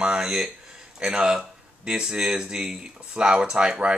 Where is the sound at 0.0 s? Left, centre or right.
Centre.